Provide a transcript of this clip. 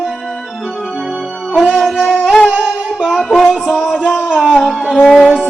અરે રે બાપો સાજા કરે.